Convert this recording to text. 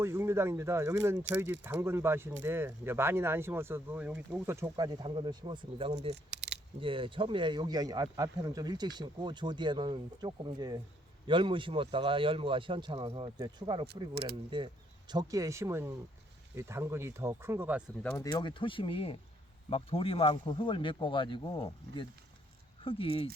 육묘장입니다. 여기는 저희 집 당근밭인데 이제 많이는 안 심었어도 여기서 조까지 당근을 심었습니다. 근데 이제 처음에 여기 앞에는 좀 일찍 심고 조 뒤에는 조금 이제 열무 심었다가 열무가 시원찮아서 이제 추가로 뿌리고 그랬는데 적게 심은 이 당근이 더 큰 것 같습니다. 근데 여기 토심이 막 돌이 많고 흙을 메꿔 가지고 이게 흙이